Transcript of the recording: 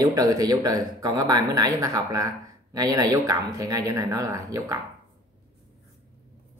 Dấu trừ thì dấu trừ. Còn ở bài mới nãy chúng ta học là ngay chỗ này dấu cộng thì ngay chỗ này nó là dấu cộng.